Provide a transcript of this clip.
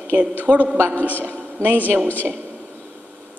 કે થોડુંક બાકી છે, નહીં જેવું છે.